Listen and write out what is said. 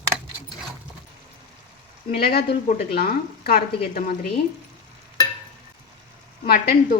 மிளகாத்தூள் போட்டுக்கலாம் காரத்துக்கு ஏற்ற மாதிரி. மட்டன் தூள்.